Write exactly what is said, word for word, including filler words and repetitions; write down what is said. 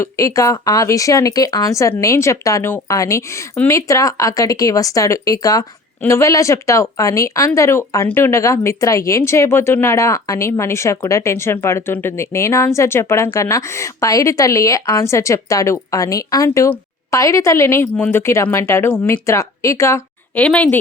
ఇక ఆ విషయానికి ఆన్సర్ నేను చెప్తాను అని మిత్ర అక్కడికి వస్తాడు. ఇక నువ్వెలా చెప్తావు అని అందరూ అంటుండగా మిత్ర ఏం చేయబోతున్నాడా అని మనీషా కూడా టెన్షన్ పడుతుంటుంది. నేను ఆన్సర్ చెప్పడం కన్నా పైడి తల్లియే ఆన్సర్ చెప్తాడు అని అంటూ పైడి తల్లిని ముందుకి రమ్మంటాడు మిత్ర. ఇక ఏమైంది?